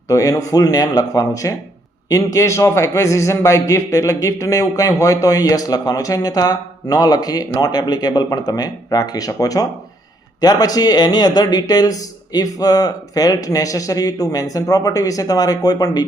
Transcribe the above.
તો એનું ફૂલ નેમ લખવાનું છે. In case of acquisition by gift, એટલે ગિફ્ટને એવું કંઈ હોય તો અહીં યસ લખવાનું છે, અન્યથા ન લખી not applicable પણ તમે રાખી શકો છો. ત્યાર પછી any other details if felt necessary to mention. Property વિશે તમારે કોઈ પણ.